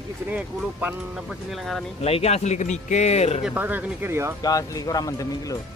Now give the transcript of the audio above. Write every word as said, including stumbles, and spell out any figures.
Iki jenenge kulupan apa jenenge lek ngarani? Lah iki asli kenikir. Iki ketoke kaya kenikir ya. Iki asli ora mendem iki lho.